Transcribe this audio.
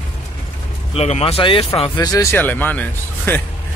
Lo que más hay es franceses y alemanes.